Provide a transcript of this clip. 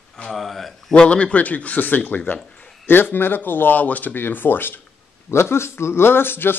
Well, let me put it to you succinctly then. If medical law was to be enforced, let us just